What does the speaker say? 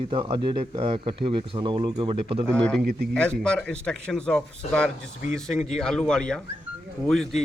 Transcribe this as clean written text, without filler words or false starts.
تاں اج جیہڑے اکٹھے ہو گئے کساناں ولوں کہ وڈے پدھر تے میٹنگ کیتی گئی۔ As per instructions of Sardar Jasbir Singh ji Ahluwalia, who is the